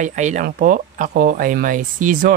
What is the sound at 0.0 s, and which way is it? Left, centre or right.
Speech, right.